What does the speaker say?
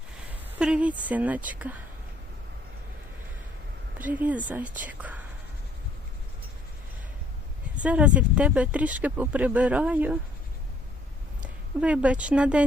Привіт, синочка. Привіт, зайчику. Зараз і в тебе трішки поприбираю. Вибач, на день.